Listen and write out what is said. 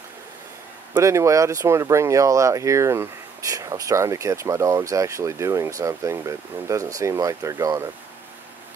But anyway, I just wanted to bring y'all out here, and I was trying to catch my dogs actually doing something, but it doesn't seem like they're gonna.